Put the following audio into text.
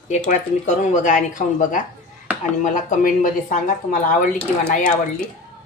एक वेळा तुम्ही करून बघा आणि खाऊन बघा आणि मला कमेंटमध्ये सांगा तुम्हाला आवडली किंवा नाही आवडली.